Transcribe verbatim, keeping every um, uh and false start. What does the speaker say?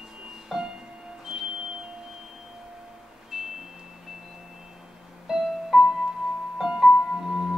(no speech)